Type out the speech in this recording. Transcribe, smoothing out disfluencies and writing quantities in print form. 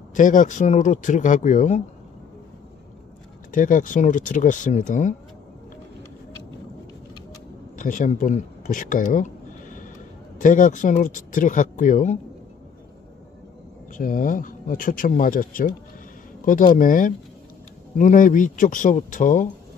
대각선으로 들어가고요. 대각선으로 들어갔습니다. 다시 한번 보실까요? 대각선으로 들어갔고요. 자, 초점 맞았죠. 그 다음에 눈의 위쪽서부터.